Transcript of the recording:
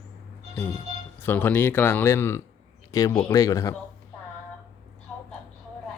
นี่ส่วนคนนี้กำลังเล่นเกมบวกเลขอยู่นะครับ ลบ3เท่ากับเท่าไหร่